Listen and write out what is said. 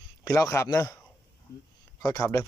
พี่เล่าขับนะ ค่อยขับเด้อ.